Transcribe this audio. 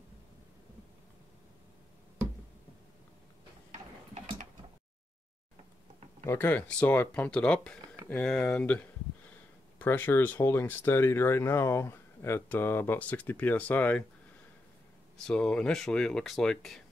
Okay, so I pumped it up and pressure is holding steady right now at about 60 psi. So initially it looks like